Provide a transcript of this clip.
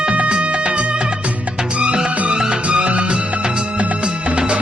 (no speech)